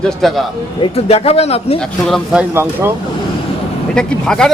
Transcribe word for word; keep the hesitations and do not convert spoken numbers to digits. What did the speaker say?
পঞ্চাশ টাকা। একটু দেখাবেন আপনি? একশো গ্রাম সাইজ মাংস। এটা কি ভাগাড়ে?